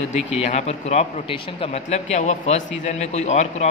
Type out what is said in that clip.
देखिए यहाँ पर क्रॉप रोटेशन का मतलब क्या हुआ, फर्स्ट सीजन में कोई और क्रॉप।